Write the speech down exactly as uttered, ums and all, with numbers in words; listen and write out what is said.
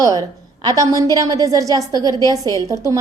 तर आता मंदिरामध्ये जर जास्त गर्दी असेल तर तुम्हाला.